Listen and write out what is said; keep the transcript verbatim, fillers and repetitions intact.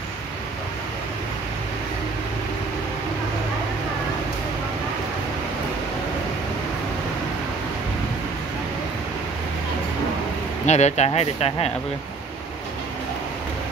เนี่ยเดี๋ยวจ่ายให้เดี๋ยวจ่ายให้เอาไปเลย